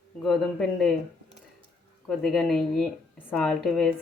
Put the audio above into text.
గోధుమ పిండి కొద్దిగా నెయ్యి, సాల్ట్ వేసి.